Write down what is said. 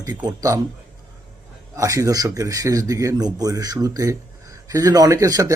করতাম 80 দশকের শেষ দিকে, 90-এর শুরুতে, সেই জন্য অনেকের সাথে।